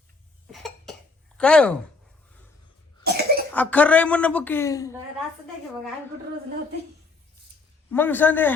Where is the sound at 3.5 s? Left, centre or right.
Centre.